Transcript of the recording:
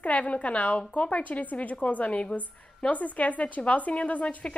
Inscreve no canal, compartilha esse vídeo com os amigos, não se esqueça de ativar o sininho das notificações.